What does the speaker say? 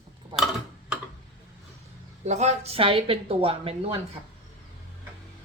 เข้าไป แล้วก็ใช้เป็นตัว manual ครับ